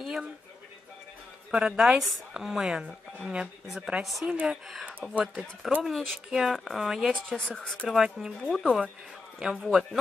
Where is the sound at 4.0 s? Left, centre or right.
Centre.